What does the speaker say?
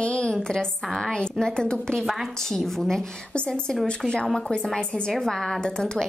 Entra, sai, não é tanto privativo, né? O centro cirúrgico já é uma coisa mais reservada, tanto é